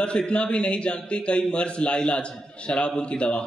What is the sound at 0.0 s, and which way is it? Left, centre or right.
A man's voice, left.